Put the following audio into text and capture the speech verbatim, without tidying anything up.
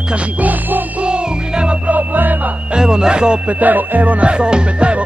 Kaži bum, bum, bum i nema problema. Evo nas opet, evo, evo nas opet, evo.